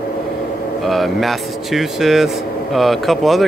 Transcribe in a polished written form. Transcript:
Massachusetts, a couple other